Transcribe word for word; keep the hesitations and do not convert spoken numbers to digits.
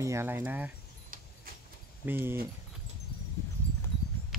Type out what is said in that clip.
มีอะไรนะ มี